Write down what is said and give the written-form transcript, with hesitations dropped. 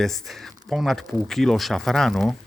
Jest ponad pół kilo szafranu.